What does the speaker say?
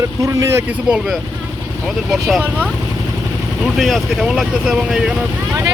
Tour নিয়ে কিছু বলবে আমাদের বর্ষা? ট্যুর নিয়ে আজকে কেমন লাগতেছে এবং এখানে? অনেক।